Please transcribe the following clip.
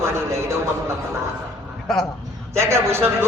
মানি না, এটাও মানতাম না। টাকা পয়সার।